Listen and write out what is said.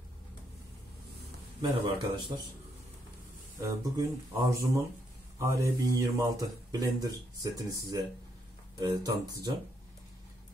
Merhaba arkadaşlar. Bugün Arzum'un AR1026 Blender setini size tanıtacağım.